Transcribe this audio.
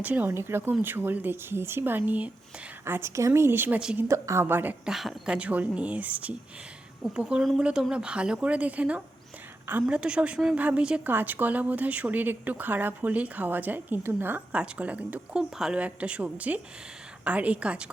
মাছের অনেক রকম ঝোল দেখিয়েছি বানিয়ে। আজকে আমি ইলিশ মাছের কিন্তু আবার একটা হালকা ঝোল নিয়ে এসেছি। উপকরণগুলো তোমরা ভালো করে দেখে নাও। আমরা তো সবসময় ভাবি যে কাঁচকলা বোধহয় শরীর একটু খারাপ হলেই খাওয়া যায়, কিন্তু না, কাঁচকলা কিন্তু খুব ভালো একটা সবজি। আর এই কাঁচকলা।